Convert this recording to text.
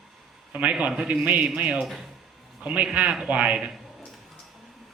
สมัยก่อนเขาจึงไม่เอา เขาไม่ฆ่าควายนะ